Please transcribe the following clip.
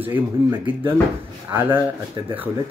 جزئية مهمة جدا على التداخلات.